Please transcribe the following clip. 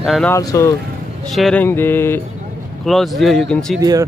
And also sharing the clothes there. You can see there.